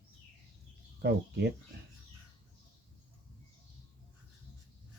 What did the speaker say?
97